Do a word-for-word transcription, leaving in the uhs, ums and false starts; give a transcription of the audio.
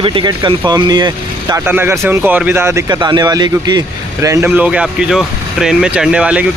भी ticket confirm नहीं है। टाटा नगर से उनको और भी ज़्यादा दिक्कत आने वाली है क्योंकि रैंडम लोग हैं आपकी जो ट्रेन में चढ़ने वाले, क्योंकि।